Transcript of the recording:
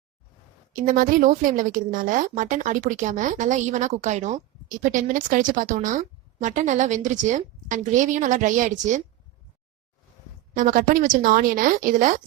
இந்த மாதிரி லோ ஃப்ளேமில் வைக்கிறதுனால மட்டன் அடி பிடிக்காம நல்லா ஈவனாக குக் ஆகிடும். இப்போ 10 மினிட்ஸ் கழிச்சு பார்த்தோன்னா மட்டன் நல்லா வெந்துருச்சு அண்ட் கிரேவியும் நல்லா ட்ரை ஆயிடுச்சு. நம்ம கட் பண்ணி வச்சிருந்த ஆனியனை இதில்